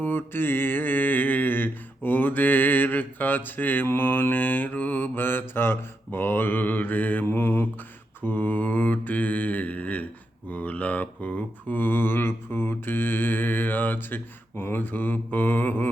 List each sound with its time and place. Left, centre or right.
0.0 s mantra: left